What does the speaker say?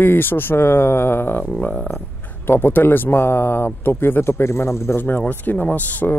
Ίσως το αποτέλεσμα το οποίο δεν το περιμέναμε την περασμένη αγωνιστική να μας